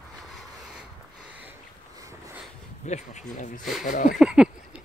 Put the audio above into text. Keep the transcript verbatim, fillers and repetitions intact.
Lesch mal schon wieder, wie ist das auf.